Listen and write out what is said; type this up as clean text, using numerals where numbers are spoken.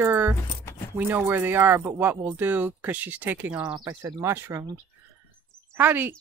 Sure, we know where they are, but what we'll do, because she's taking off, I said mushrooms. Howdy.